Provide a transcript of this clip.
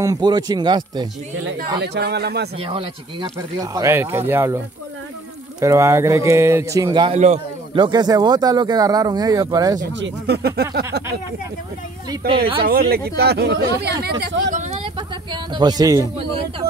Un puro chingaste. ¿Y qué le echaron a la masa? Viejo, la chiquín ha perdido el A ver, qué diablo. Pero va a creer que chinga. Lo que se bota es lo que agarraron ellos para eso. Todo el sabor le quitaron. Obviamente, así como no le va a estar quedando pues sí.